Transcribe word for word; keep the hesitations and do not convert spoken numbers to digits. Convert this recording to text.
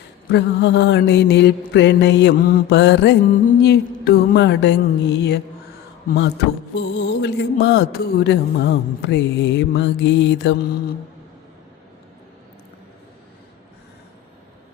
പ്രാണനിൽ പ്രണയം പറഞ്ഞിട്ടു മടങ്ങിയ മധുപോലെ മധുരമാം പ്രേമഗീതം.